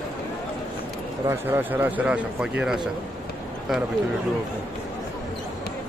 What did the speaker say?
راشه راشه راشه راشه خوږې راشه، خیره پکې ویډیو وکړو.